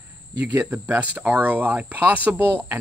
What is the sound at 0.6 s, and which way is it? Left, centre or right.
Speech, right.